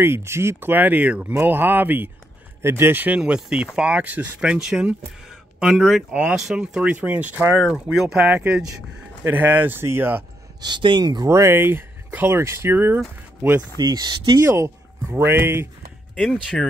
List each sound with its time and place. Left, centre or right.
0.0 s speech: right
3.2 s speech: centre
6.1 s speech: centre
6.9 s speech: right
7.7 s speech: centre; by 10.2 s right
10.6 s speech: right
11.2 s speech: right
12.4 s speech: right
13.6 s speech: right
14.4 s speech: right
16.2 s speech: centre